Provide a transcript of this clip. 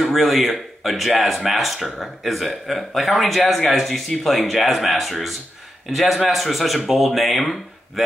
Really a Jazzmaster, is it? Like, how many jazz guys do you see playing Jazzmasters? And Jazzmaster is such a bold name.